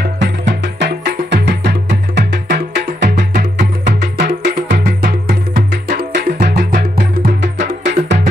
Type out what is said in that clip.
(no speech)